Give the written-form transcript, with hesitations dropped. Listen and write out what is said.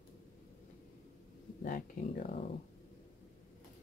That can go.